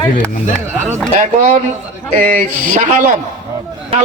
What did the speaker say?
এখন এই শাহ আলম।